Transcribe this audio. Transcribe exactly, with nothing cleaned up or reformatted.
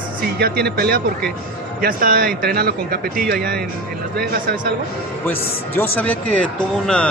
Si ya tiene pelea, porque ya está entrenando con Capetillo allá en, en Las Vegas, ¿sabes algo? Pues yo sabía que tuvo una